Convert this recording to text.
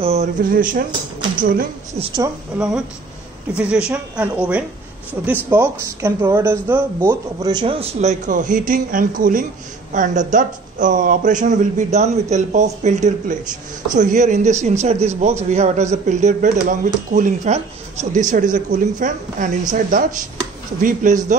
Refrigeration controlling system along with refrigeration and oven. So this box can provide us the both operations like heating and cooling, and that operation will be done with help of Peltier plates. So here in this inside this box we have attached the Peltier plate along with cooling fan. So this side is a cooling fan, and inside that so we place the